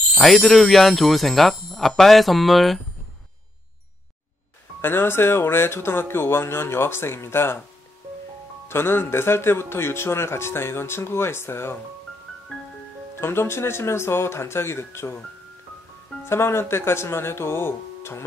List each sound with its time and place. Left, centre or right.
0.2 s speech: centre
4.8 s speech: left
8.6 s speech: left
13.2 s speech: left
16.3 s speech: left